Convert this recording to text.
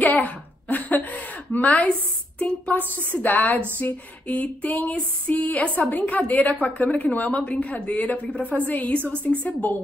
Guerra. Mas tem plasticidade e tem essa brincadeira com a câmera, que não é uma brincadeira, porque para fazer isso você tem que ser bom.